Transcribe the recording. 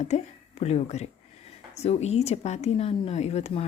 ಮತ್ತು ಪುಳಿಯೋಗರೆ. ಸೊ ಈ ಚಪಾತಿ ನಾನು ಇವತ್ತು.